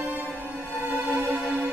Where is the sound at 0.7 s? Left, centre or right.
Right.